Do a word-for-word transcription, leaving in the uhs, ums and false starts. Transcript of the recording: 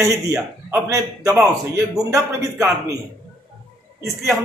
नहीं दिया अपने दबाव से। ये गुंडा प्रवृत्ति का आदमी है, इसलिए हम।